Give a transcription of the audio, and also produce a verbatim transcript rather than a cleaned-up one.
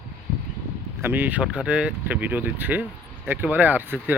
আমি শর্টকাটে একটা ভিডিও দিচ্ছি, একেবারে আরসিসি।